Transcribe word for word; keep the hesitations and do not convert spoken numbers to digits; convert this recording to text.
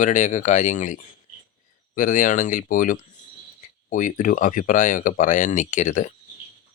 അവരുടെയൊക്കെ കാര്യങ്ങളിൽ വെറുതെ ആണെങ്കിൽ പോലും പോയി ഒരു അഭിപ്രായമൊക്കെ പറയാൻ നിൽക്കരുത്.